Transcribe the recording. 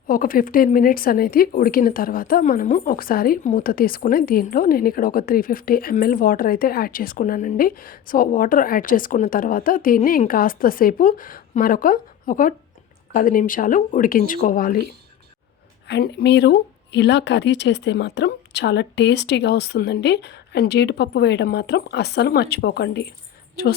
ఒక 15 మినిట్స్ అనేది ఉడికిన తర్వాత మనము ఒకసారి మూత తీసుకుని దీనిలో నేను ఇక్కడ ఒక 350 ml water అయితే యాడ్ చేసుకున్నానండి. So water add చేసుకున్న తర్వాత దీన్ని ఇంకాస్త సేపు మరొక ఒక 10 నిమిషాలు ఉడికించుకోవాలి. అండ్ మీరు ఇలా కర్రీ చేస్తే మాత్రం చాలా టేస్టీగా వస్తుందండి. అండ్ జీడిపప్పు వేయడం మాత్రం అస్సలు మర్చిపోకండి.